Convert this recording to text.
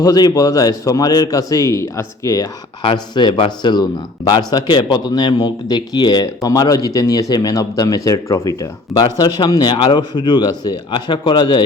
সহজেই বলা যায় সোমারের কাছেই আজকে হারছে বার্সেলোনা। বার্সাকে পতনের মুখ দেখিয়ে সোমারও জিতে নিয়েছে man of the ম্যাচের ট্রফিটা। বার্সার সামনে আরও সুযোগ আছে, আশা করা যায়।